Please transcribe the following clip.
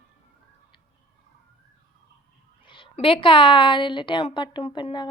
বেকার এলে temper temper না।